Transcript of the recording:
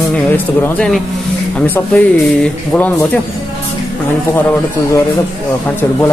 हो यस्तो कुरामा चाहिँ। अनि हामी सबै बोलाउनु भएको थियो, अनि पोखराबाट चुज गरेर मान्छेहरू बोलाएर।